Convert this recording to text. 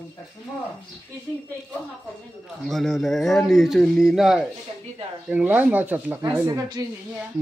Ngale le ni chu ni na englai ma chat lak ngai lo.